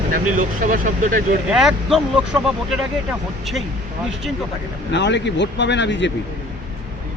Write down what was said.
আপনি লোকসভা শব্দটা জোর একদম লোকসভা ভোটের আগে এটা হচ্ছেই, নিশ্চিন্ত থাকেন। না হলে কি ভোট পাবে না বিজেপি?